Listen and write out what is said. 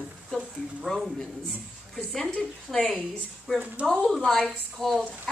Filthy Romans presented plays where lowlifes called